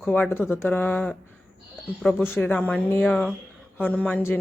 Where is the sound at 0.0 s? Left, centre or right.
Centre.